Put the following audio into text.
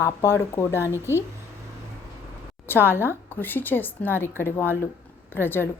కాపాడుకోవడానికి చాలా కృషి చేస్తున్నారు ఇక్కడి వాళ్ళు, ప్రజలు.